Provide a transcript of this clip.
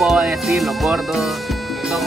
Puedo decir, los gordos somos.